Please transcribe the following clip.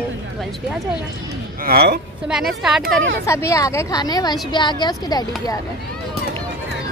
वंश भी आ जाएगा। आओ। तो मैंने स्टार्ट करी तो सभी आ गए खाने, वंश भी आ गया, उसके डैडी भी आ गए।